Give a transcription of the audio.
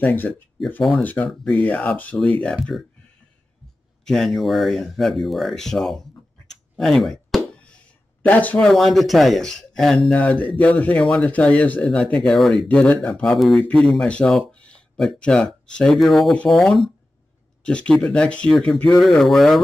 things that your phone is going to be obsolete after January and February. So anyway, that's what I wanted to tell you. And the other thing I wanted to tell you is, and I think I already did it, I'm probably repeating myself, but save your old phone. Just keep it next to your computer or wherever.